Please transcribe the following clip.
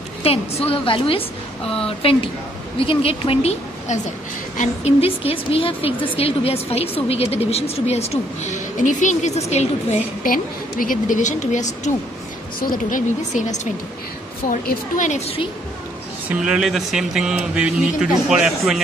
10. So the value is 20. We can get 20 as that. And in this case we have fixed the scale to be as 5, so we get the divisions to be as 2. And if we increase the scale to 10, we get the division to be as 2. So the total will be same as 20. For F2 and F3, similarly the same thing we need to do for F2 and